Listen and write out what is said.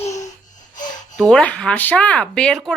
তোর হাসা বের করে।